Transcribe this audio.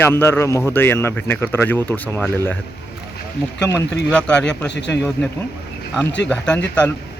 आमदार महोदय यांना भेटण्याकरता राजूभाऊ तोडसाम आलेले आहेत. मुख्यमंत्री युवा कार्य प्रशिक्षण योजनेतून आमची घाटंजी.